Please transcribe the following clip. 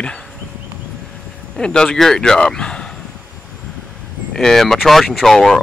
It does a great job. And my charge controller